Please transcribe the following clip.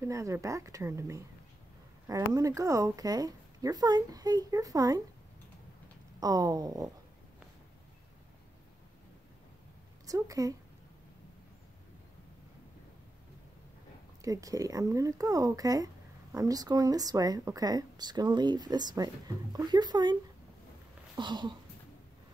Even has her back turned to me. All right, I'm gonna go, okay? You're fine. Hey, you're fine. Oh. It's okay. Good kitty. I'm gonna go, okay? I'm just going this way, okay? I'm just gonna leave this way. Oh, you're fine. Oh.